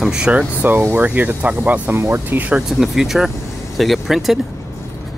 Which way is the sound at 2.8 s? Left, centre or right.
Centre.